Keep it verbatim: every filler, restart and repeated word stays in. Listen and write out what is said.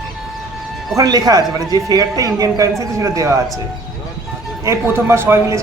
ওখানে লেখা আছে, মানে যে ফেয়ারটা ইন্ডিয়ান কারেন্সিতে সেটা দেওয়া আছে। এই প্রথমবার সবাই মিলে।